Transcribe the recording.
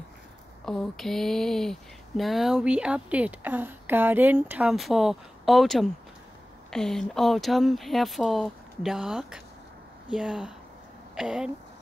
Okay, now we update garden time for autumn, and autumn have for dark, yeah, and.